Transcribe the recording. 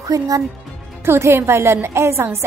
Khuyên ngăn, thử thêm vài lần e rằng sẽ.